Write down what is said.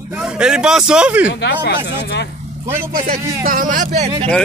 Ele passou, filho. Não dá, passa, não dá. Quando eu passei aqui, tava mais aberto.